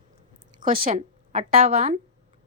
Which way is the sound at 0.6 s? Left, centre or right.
Right.